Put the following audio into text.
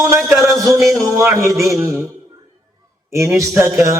কারাজুলিন ওয়াহিদিন in ইশতাকা।